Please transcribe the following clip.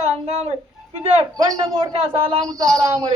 अंगामध्ये तुझे बंड मोठ्या सालाम चालामरे.